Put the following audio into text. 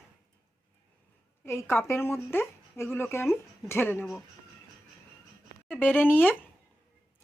এই কাপের মধ্যে এগুলোকে আমি ঢেলে নেব। বেড়ে নিয়ে।